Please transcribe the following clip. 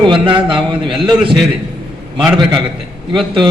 ನಾವು ನೀವೆಲ್ಲರೂ ಸೇರಿ ಮಾಡಬೇಕಾಗುತ್ತೆ ಇವತ್ತು.